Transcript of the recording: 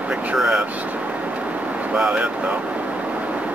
Picturesque. That's about it, though.